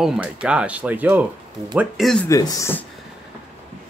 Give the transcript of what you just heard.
Oh my gosh, like, yo, what is this?